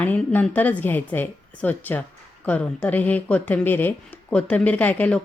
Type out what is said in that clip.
आणि नंतरच घ्यायचं आहे स्वच्छ करून. तर हे कोथिंबीर आहे. कोथिंबीर काय काय लोक.